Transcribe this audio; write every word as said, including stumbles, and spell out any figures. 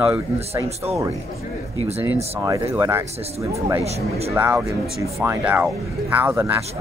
Snowden, the same story. He was an insider who had access to information which allowed him to find out how the national